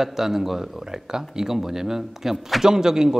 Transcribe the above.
다는 거랄까? 이건 뭐냐면 그냥 부정적인.